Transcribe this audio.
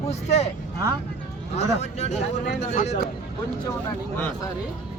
కూస్తే కొంచెం ఉండండి ఇంకొకసారి.